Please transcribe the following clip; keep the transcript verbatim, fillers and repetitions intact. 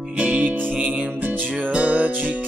He came to judge, he